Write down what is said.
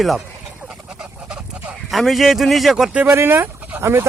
লাভ। আমি যেহেতু নিজে করতে পারি না, আমি।